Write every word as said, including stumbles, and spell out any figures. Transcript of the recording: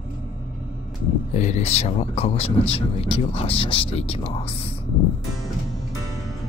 えー、列車は鹿児島中央駅を発車していきます。